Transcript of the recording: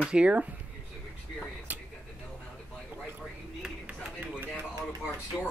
Here. Years of experience, they've got the know-how to find the right part you need. Stop into a Napa Auto Parts store.